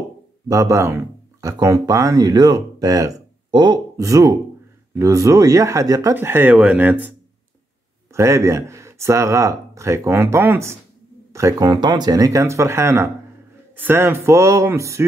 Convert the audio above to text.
باباهم. Accompagnent leur père au zoo. Le zoo هي حديقة الحيوانات. Très bien. Sarah très contente. Très contente يعني كانت فرحانة. S'informe.